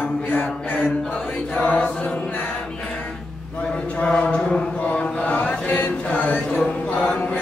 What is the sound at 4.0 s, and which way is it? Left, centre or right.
Chant, centre.